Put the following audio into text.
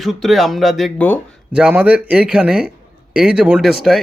সূত্রে আমরা দেখব যে আমাদের এইখানে এই যে ভোল্টেজটা,